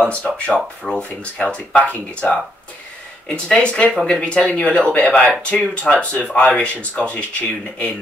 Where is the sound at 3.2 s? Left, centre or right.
Centre.